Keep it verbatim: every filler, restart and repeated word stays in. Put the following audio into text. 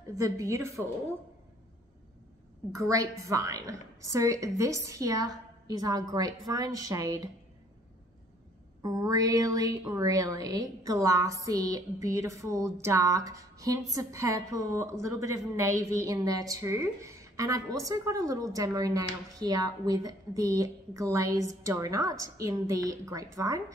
The beautiful Grapevine. So this here is our Grapevine shade. Really, really glassy, beautiful, dark, hints of purple, a little bit of navy in there too. And I've also got a little demo nail here with the glazed donut in the Grapevine.